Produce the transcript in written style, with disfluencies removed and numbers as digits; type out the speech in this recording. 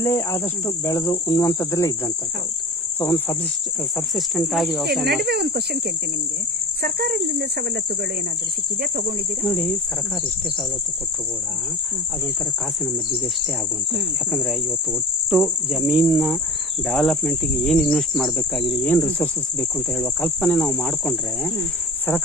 ಆದಷ್ಟು ಬೆಳೆದು ಉಣ್ಣುವಂಥದ್ದಲ್ಲೇ ಇದ್ದಂಥದ್ದು. ಸೊ ಒಂದು ಸಬ್ಸಿಸ್ಟೆಂಟ್ ಆಗಿ ವ್ಯವಸಾಯ. ನಡುವೆ ಒಂದು ಕ್ವಶನ್ ಕೇಳ್ತೀನಿ ನಿಮ್ಗೆ. ಸರ್ಕಾರದಿಂದ ಸವಲತ್ತುಗಳು ಏನಾದರೂ ಸಿಕ್ಕಿದ್ಯಾ, ತಗೊಂಡಿದ್ದೀರಾ? ನೋಡಿ, ಸರ್ಕಾರ ಎಷ್ಟೇ ಸವಲತ್ತು ಕೊಟ್ಟರು ಕೂಡ ಅದೊಂಥರ ಕಾಸಿನ ಮಜ್ಜಿಗೆ ಅಷ್ಟೇ ಆಗುವಂಥದ್ದು. ಯಾಕಂದ್ರೆ ಇವತ್ತು ಒಟ್ಟು ಜಮೀನ ಡೆವಲಪ್ಮೆಂಟ್ಗೆ ಏನು ಇನ್ವೆಸ್ಟ್ ಮಾಡಬೇಕಾಗಿದೆ, ಏನು ರಿಸೋರ್ಸಸ್ ಬೇಕು ಅಂತ ಹೇಳುವ ಕಲ್ಪನೆ ನಾವು ಮಾಡಿಕೊಂಡ್ರೆ ಸರ್ಕಾರ.